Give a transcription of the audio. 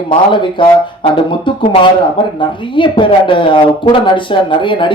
Malavika and Muthukumar, அது மாதிரி நிறைய பேர், அண்ட் கூட நடிச்ச நிறைய.